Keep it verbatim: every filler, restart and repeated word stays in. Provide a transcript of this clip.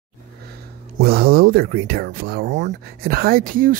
Well, hello there, Green Tower and Flowerhorn, and hi to you,